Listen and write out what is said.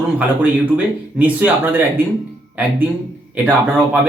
ভালো করে ইউটিউবে, নিশ্চয়ই আপনাদের একদিন একদিন এটা আপনারাও পাবেন।